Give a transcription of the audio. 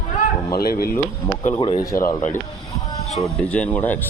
So మళ్ళీ వీళ్ళు మొక్కలు కూడా వేశారు already. So design కూడా.